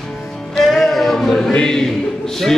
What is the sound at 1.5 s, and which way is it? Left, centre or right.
Music, centre.